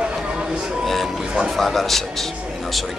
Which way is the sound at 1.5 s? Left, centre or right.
Centre.